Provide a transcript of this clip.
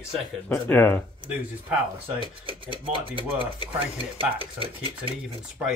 Seconds and it loses power, so it might be worth cranking it back so it keeps an even spray.